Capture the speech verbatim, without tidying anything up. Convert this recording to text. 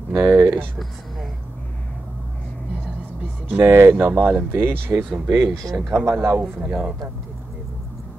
Nee, ich. Nee. Nee, das ist ein bisschen Nee, normalem Weg, hier so ein Weg, dann kann man laufen, ja.